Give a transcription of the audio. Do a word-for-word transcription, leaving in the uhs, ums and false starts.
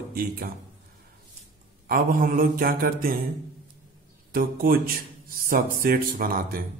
ई का। अब हम लोग क्या करते हैं, तो कुछ सबसेट्स बनाते हैं।